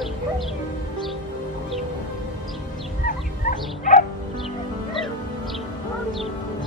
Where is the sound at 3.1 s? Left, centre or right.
Left.